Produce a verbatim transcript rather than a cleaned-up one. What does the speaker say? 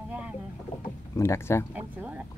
Mình đặt sao? Em sửa lại.